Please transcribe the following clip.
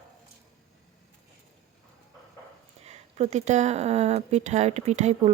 প্রতিটা পিঠা, এটা পিঠাই।